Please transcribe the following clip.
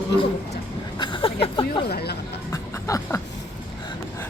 이거 먹자. 자기야, 9유로 날라간다.